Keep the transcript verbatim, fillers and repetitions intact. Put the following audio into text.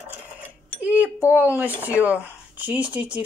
И полностью чистите.